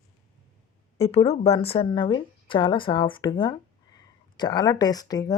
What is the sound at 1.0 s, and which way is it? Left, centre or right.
A woman's voice, left.